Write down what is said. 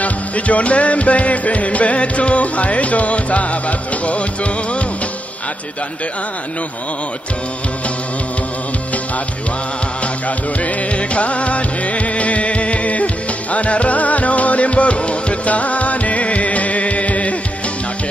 Ijoolleen beefi hin beektu hayidoota battu gootu ati danda'an nu hootu. Ati waaqa durii kaanii anarraan oliin boruuf taanii.